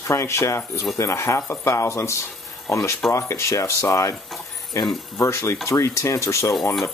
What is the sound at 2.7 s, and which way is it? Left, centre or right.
Speech, left.